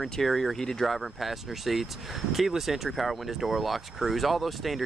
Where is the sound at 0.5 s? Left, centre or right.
Centre.